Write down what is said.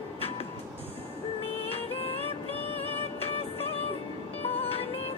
मेरे प्रीत से।